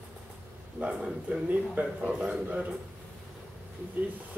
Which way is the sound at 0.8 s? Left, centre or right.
Right.